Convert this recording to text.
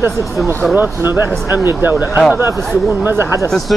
حدثت في مقرات مباحث امن الدولة، اما بقى في السجون ماذا حدث؟ في.